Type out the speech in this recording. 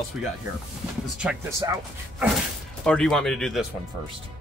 Else we got here? Let's check this out. Or do you want me to do this one first?